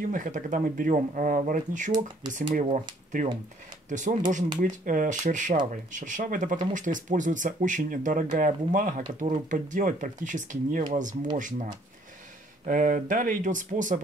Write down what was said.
Это когда мы берем воротничок, если мы его трем, то есть он должен быть шершавый. Шершавый — это потому, что используется очень дорогая бумага, которую подделать практически невозможно. Далее идет способ.